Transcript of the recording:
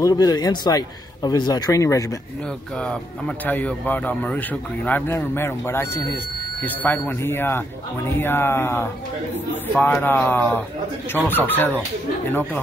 A little bit of insight of his training regimen. Look, I'm gonna tell you about Maurice Hooker. You know, I've never met him, but I seen his fight when he fought Cholo Saucedo in Oklahoma.